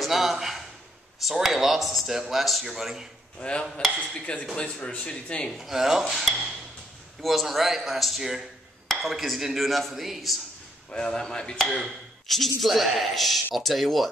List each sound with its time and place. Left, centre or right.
0.0 s a sound: centre
1.2 s speech: centre
3.3 s speech: centre
5.5 s speech: centre
10.9 s a man's voice: centre